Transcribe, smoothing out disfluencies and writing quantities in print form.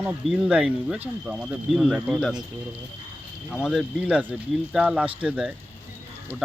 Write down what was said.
কোনো বিল দেয়নি, বুঝেছেন তো? আমাদের বিল দেয়, বিল আছে, আমাদের বিল আছে, বিলটা লাস্টে দেয়। ওটা।